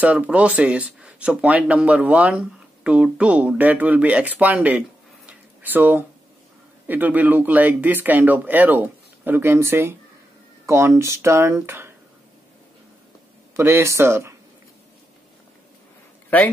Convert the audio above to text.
Process. So point number 1 to 2, that will be expanded. So it will be look like this kind of arrow, or you can say constant pressure, right?